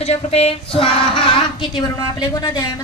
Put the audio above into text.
तुझ्या कृपे. स्वाहा. किती वरुण आपले गुण द्यावे.